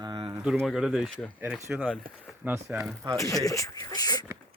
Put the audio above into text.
Duruma göre değişiyor. Ereksiyon hali. Nasıl yani? Ha şey.